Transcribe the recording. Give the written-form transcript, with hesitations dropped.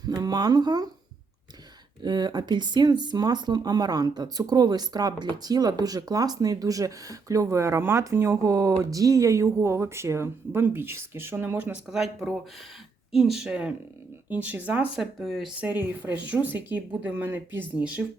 Манго, апельсин з маслом амаранта. Цукровий скраб для тіла, дуже класний, дуже кльовий аромат в нього, дія його, взагалі бомбічний, що не можна сказати про інший засіб з серії Fresh Juice, який буде в мене пізніше.